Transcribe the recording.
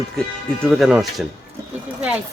ইউটিউবে কেন আসছেন? ইউটিউবে।